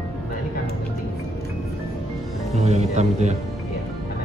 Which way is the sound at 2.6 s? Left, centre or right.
Right.